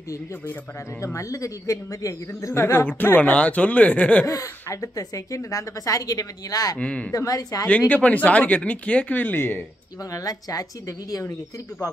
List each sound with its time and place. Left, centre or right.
1.0 s speech: left; by 4.3 s centre
4.3 s a woman's voice: left
6.8 s speech: centre
7.1 s a woman's voice: left
7.9 s speech: centre
10.1 s a woman's voice: left